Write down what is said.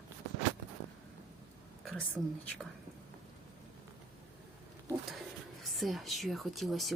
Красунечка. От все, що я хотіла сьогодні.